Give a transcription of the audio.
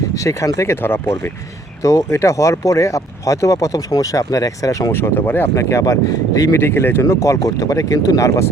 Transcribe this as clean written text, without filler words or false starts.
সেখান থেকে ধরা পড়বে। তো এটা হওয়ার পরে হয়তোবা প্রথম সমস্যা আপনার এক্সরে সমস্যা হতে পারে, আপনাকে আবার রিমেডিকেলের জন্য কল করতে পারে, কিন্তু নার্ভাস।